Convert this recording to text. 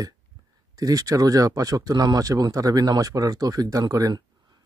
30টা রোজা, 5 ওয়াক্ত নামাজ এবং তারাবির নামাজ পড়ার তৌফিক দান করেন।